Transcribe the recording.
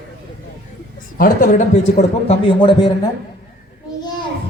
அடுத்தவரிடம் பேச்சு கொடுப்போம். தம்பி, உங்களோட பேர் என்ன?